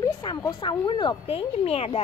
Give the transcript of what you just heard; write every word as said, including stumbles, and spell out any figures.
Biết sao mà con sâu nó lột kén trong nhà.